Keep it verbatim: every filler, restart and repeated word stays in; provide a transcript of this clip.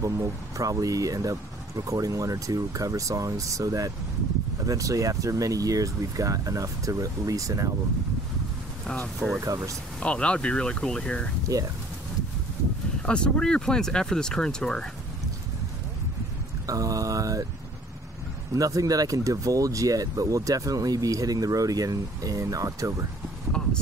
We'll probably end up recording one or two cover songs so that eventually, after many years, we've got enough to release an album Uh, full of covers. Oh, that would be really cool to hear. Yeah. Uh, so what are your plans after this current tour? Uh, nothing that I can divulge yet, but we'll definitely be hitting the road again in October. Oh,